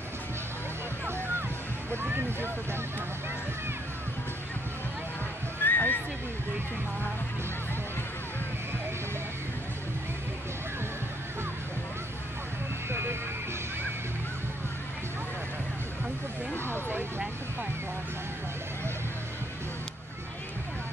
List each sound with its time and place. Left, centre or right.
1.0 s music: right
1.9 s vehicle: right
5.6 s neigh: left
12.9 s music: right
16.6 s a sound: right